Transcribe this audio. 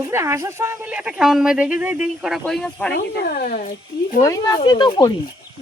আসার সময় বলি একটা কেমন মাছ রেখে যাই, দেখি করা কই মাছ পড়ে কি। কই মাছই তো পড়ি।